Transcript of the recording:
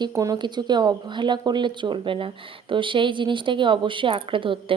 কোনো কিছুকে অবহেলা করলে চলবে না, তো সেই জিনিসটাকে অবশ্যই আঁকড়ে ধরতে।